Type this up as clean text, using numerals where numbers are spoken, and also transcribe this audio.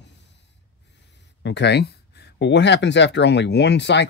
Okay, well, what happens after only one cycle?